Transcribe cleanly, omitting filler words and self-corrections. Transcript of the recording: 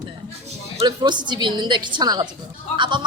네. 원래 브러쉬 집이 있는데 귀찮아가지고요. 아빠.